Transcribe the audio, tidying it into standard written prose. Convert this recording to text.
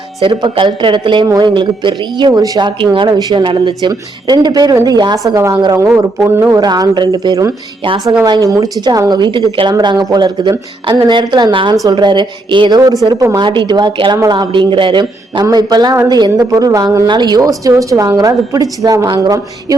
செருப்பை கழட்டுற இடத்துலயுமோ எங்களுக்கு பெரிய ஒரு ஷாக்கிங்கான விஷயம் நடந்துச்சு. ரெண்டு பேர் வந்து யாசகம் வாங்குறவங்க, ஒரு பொண்ணு ஒரு ஆண், ரெண்டு பேரும் யாசகம் வாங்கி முடிச்சுட்டு அவங்க வீட்டுக்கு கிளம்புறாங்க போல இருக்குது. அந்த நேரத்துல நான் சொல்றாரு, ஏதோ ஒரு செருப்பை மாட்டிட்டு வா கிளம்பலாம் அப்படிங்கிறாரு. நம்ம இப்பெல்லாம் வந்து எந்த பொருள் வாங்கினாலும் யோசிச்சு யோசிச்சு வாங்குறோம், அது பிடிச்சுதான் வாங்குறோம்.